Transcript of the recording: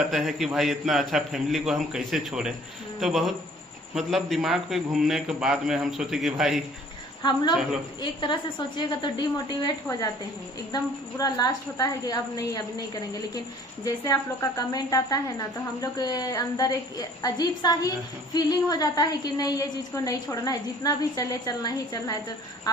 जाता है कि भाई इतना अच्छा फैमिली को हम कैसे छोड़े। तो बहुत मतलब दिमाग पे घूमने के बाद में हम सोचे कि भाई हम लोग एक तरह से सोचिएगा तो डिमोटिवेट हो जाते हैं, एकदम पूरा लास्ट होता है कि अब नहीं, अब नहीं करेंगे। लेकिन जैसे आप लोग का कमेंट आता है ना, तो हम लोग के अंदर एक अजीब सा ही फीलिंग हो जाता है कि नहीं, ये चीज को नहीं छोड़ना है, जितना भी चले चलना ही चलना है। तो।